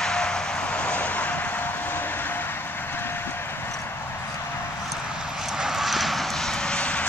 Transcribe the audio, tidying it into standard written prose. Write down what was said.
(no speech)